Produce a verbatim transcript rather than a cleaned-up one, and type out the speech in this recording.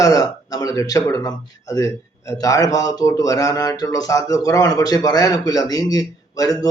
നമ്മൾ രക്ഷപ്പെടണം. അത് താഴെ ഭാഗത്തോട്ട് വരാനായിട്ടുള്ള സാധ്യത കുറവാണ്. പക്ഷേ പറയാനൊക്കില്ല, നീങ്ങി വരുന്തോറും.